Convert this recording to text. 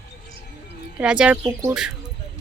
রাজার পুকুর।